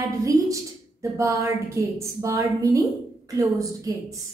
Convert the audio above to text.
Had reached the barred gates. Barred meaning closed gates.